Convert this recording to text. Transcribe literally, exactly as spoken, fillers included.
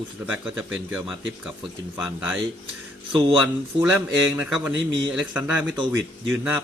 เซนเตอร์แบ็กก็จะเป็นโจเอลมาติปกับเฟอร์กินฟานได ส่วนฟูลแลมเองนะครับ วันนี้มีอเล็กซานดรามิโตวิชยืนหน้า